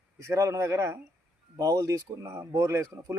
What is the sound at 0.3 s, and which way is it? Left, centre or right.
Speech, right.